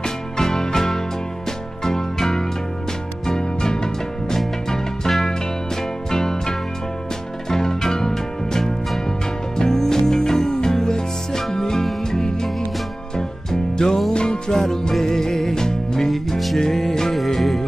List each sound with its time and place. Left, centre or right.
0.0 s music: centre
4.4 s music: centre
16.1 s music: centre